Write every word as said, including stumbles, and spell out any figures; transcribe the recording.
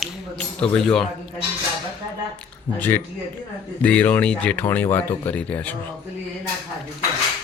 તો ભાઈ જો, જે દેરાણી જેઠાણી વાતો કરી રહ્યા છે. પેલી એ ના ખાધી.